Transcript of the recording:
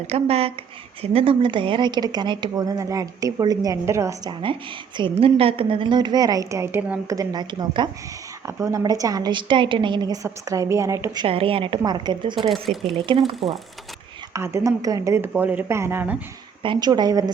Welcome back. ഇന്ന് നമ്മൾ തയ്യാറാക്കിയെടുക്കാനായിട്ട് പോകുന്നത് നല്ല അടിപൊളി ഞണ്ട് റോസ്റ്റാണ്. സോ ഇന്നുണ്ടാക്കുന്നതിന് ഒരു വെറൈറ്റി ആയിട്ട് നമുക്കിത് ഉണ്ടാക്കി നോക്കാം. അപ്പോൾ നമ്മുടെ ചാനൽ ഇഷ്ടമായിട്ടുണ്ടെങ്കിൽ നിങ്ങൾ സബ്സ്ക്രൈബ് ചെയ്യാനായിട്ടും ഷെയർ ചെയ്യാനായിട്ടും മറക്കരുത്. സോ റെസിപ്പിയിലേക്ക് നമുക്ക് പോവാം. ആദ്യം നമുക്ക് വേണ്ടത് ഇതുപോലൊരു പാനാണ്. പാൻ ചൂടായി വരുന്ന